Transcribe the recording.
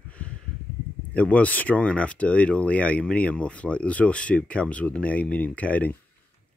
It was strong enough to eat all the aluminium off, like the exhaust tube comes with an aluminium coating.